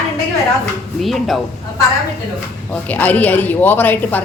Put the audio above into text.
ഉണ്ടെങ്കിൽ വരാതെ. നീ ഉണ്ടാവും. പറയാൻ പറ്റില്ലോ. ഓക്കെ, അരി അരി ഓവറായിട്ട്.